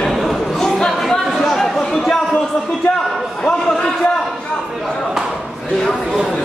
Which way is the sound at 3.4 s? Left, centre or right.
Centre.